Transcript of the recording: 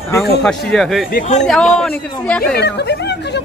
आं अखा सिजायाखै। बेखौ। अ नोंसोर सिजायाखै।